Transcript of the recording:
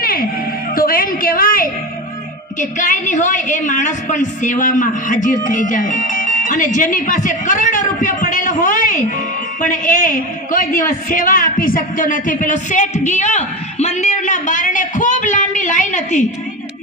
ને તો એમ કહેવાય કે કાંઈ નહીં હોય એ માણસ પણ સેવામાં હાજર થઈ જાય. અને જેની પાસે કરોડો રૂપિયા પડેલો હોય પણ એ કોઈ દિવસ સેવા આપી શકતો નથી. પેલો શેઠ ગયો મંદિરના બારણે, ખૂબ લાંબી લાઈન હતી.